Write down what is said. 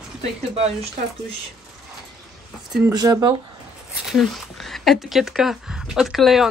Tutaj chyba już tatuś w tym grzebał. Etykietka odklejona.